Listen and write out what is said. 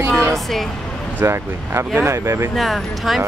Policy. Exactly. Have a good night, baby. No, time.